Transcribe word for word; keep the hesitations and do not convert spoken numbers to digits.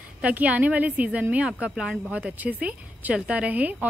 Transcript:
ताकि आने वाले सीज़न में आपका प्लांट बहुत अच्छे से चलता रहे। और।